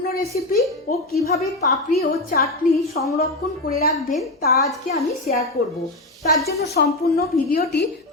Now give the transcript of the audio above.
Recipe ও কিভাবে পাপড়ি ও চাটনি সংরক্ষণ করে রাখবেন তা আজকে আমি শেয়ার করব। তার জন্য সম্পূর্ণ ভিডিওটি।